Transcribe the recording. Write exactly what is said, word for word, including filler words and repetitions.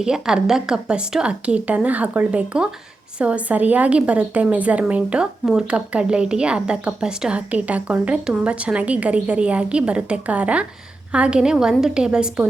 ಅರ್ಧ ಕಪ್ಪಷ್ಟು ಅಕ್ಕಿ ಹಿಟ್ಟನ್ನು ಹಾಕ್ಕೊಳ್ಬೇಕು. ಸೊ ಸರಿಯಾಗಿ ಬರುತ್ತೆ ಮೆಜರ್ಮೆಂಟು. ಮೂರು ಕಪ್ ಕಡಲೆ ಹಿಟ್ಟಿಗೆ ಅರ್ಧ ಕಪ್ಪಷ್ಟು ಅಕ್ಕಿ ಹಿಟ್ಟು ಹಾಕ್ಕೊಂಡ್ರೆ ತುಂಬ ಚೆನ್ನಾಗಿ ಗರಿ ಗರಿಯಾಗಿ ಬರುತ್ತೆ ಖಾರ. ಹಾಗೆಯೇ ಒಂದು ಟೇಬಲ್ ಸ್ಪೂನ್.